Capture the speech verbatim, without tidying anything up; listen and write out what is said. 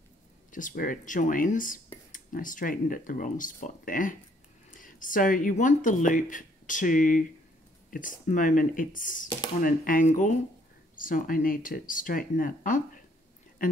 just where it joins. I straightened it the wrong spot there. So you want the loop to, its moment it's on an angle, so I need to straighten that up.